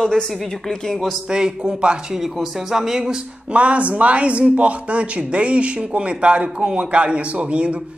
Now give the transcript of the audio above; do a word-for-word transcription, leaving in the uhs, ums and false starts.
Desse vídeo, clique em gostei, compartilhe com seus amigos, mas mais importante, deixe um comentário com uma carinha sorrindo.